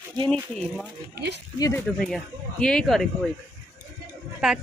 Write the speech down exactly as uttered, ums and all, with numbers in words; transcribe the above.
ये नहीं थी माँ, ये ये दे दो भैया, ये एक और एक वो एक पैक।